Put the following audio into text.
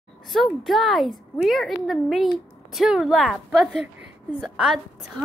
So guys, we are in the Minitoon lab, but there is a ton.